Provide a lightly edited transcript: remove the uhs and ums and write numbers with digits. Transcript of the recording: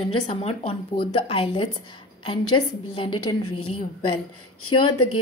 Generous amount on both the eyelids and just blend it in really well. Here the